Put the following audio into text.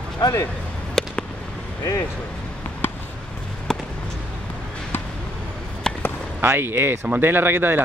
Dale. Eso. Ahí, eso, mantén la raqueta adelante.